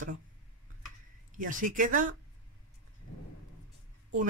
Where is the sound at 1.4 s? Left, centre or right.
Right.